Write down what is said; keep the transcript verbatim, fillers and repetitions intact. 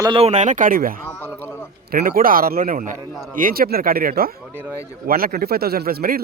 పళ్ళలో ఉన్నాయన్నా కాడివా? రెండు కూడా ఆర్ఆర్లోనే ఉన్నాయి. ఏం చెప్తున్నారు కాడి rate? One lakh twenty five thousand price మరి.